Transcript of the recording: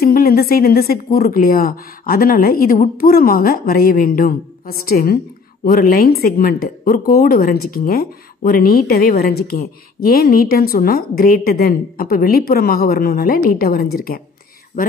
Simple இந்த side கூறு இருக்கு இல்லையா, அதனால் இது உட்புறமாக வரைய வேண்டும். ஃபஸ்ட்டு ஒரு லைன் செக்மெண்ட், ஒரு கோடு வரைஞ்சிக்கிங்க. ஒரு நீட்டாகவே வரைஞ்சிக்கேன். ஏன் நீட்டான்னு சொன்னால் கிரேட்டர் தென், அப்போ வெளிப்புறமாக வரணும்னால நீட்டாக வரைஞ்சிருக்கேன்.